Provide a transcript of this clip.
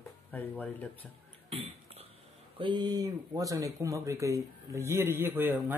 Kai wari lepcha. Kai wa chang ne kumak ri kai le ye ri ye ko.